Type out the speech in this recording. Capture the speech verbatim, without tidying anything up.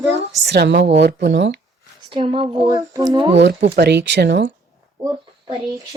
శ్రమ ఓర్పును, శ్రమ ఓర్పును, ఓర్పు పరీక్షను, ఓర్పు పరీక్ష.